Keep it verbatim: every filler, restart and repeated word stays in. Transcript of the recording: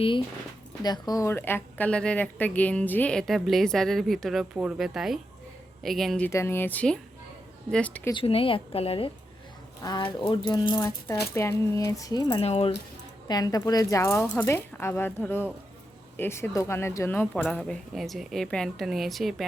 দেখো ওর এক কালারের একটা গেঞ্জি, এটা ব্লেজারের ভিতরে পরবে তাই এই গেঞ্জিটা নিয়েছি। জাস্ট কিছু নেই, এক কালারের। আর ওর জন্য একটা প্যান্ট নিয়েছি, মানে ওর প্যান্টটা পরে যাওয়াও হবে, আবার ধরো এসে দোকানের জন্যও পরা হবে। এই যে এই প্যান্টটা নিয়েছি, এই প্যান্ট।